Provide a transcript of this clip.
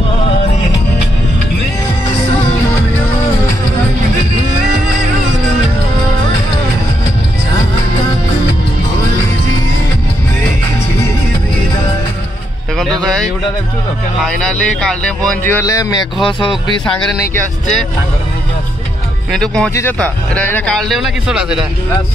ଦେଖନ୍ତୁ ଭାଇ, ଫାଇନାଲି କାଲଡେମ୍ ପହଞ୍ଚିଗଲେ। ମେଘ ସବୁ ବି ସାଙ୍ଗରେ ନେଇକି ଆସିଛେ। ମିଣ୍ଟୁ ପହଞ୍ଚିଛେ ତ? ଏଇଟା କାଲଡେମ୍ ନା କିସଟା ସେଟା?